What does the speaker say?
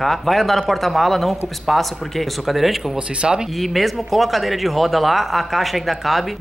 Vai andar no porta-mala, não ocupa espaço, porque eu sou cadeirante, como vocês sabem. E mesmo com a cadeira de roda lá, a caixa ainda cabe.